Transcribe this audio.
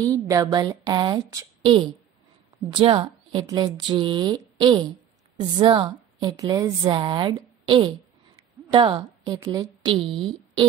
DHHA, જ એટલે JA, ઝ એટલે ZA, ટ એટલે TA.